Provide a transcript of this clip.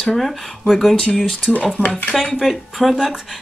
We're going to use two of my favorite products.